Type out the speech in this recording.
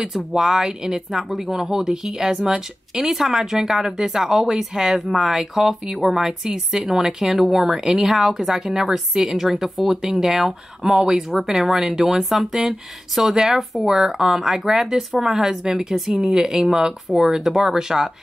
It's wide and it's not really going to hold the heat as much. Anytime I drink out of this, I always have my coffee or my tea sitting on a candle warmer anyhow, because I can never sit and drink the full thing down. I'm always ripping and running doing something. So therefore, I grabbed this for my husband because he needed a mug for the barbershop.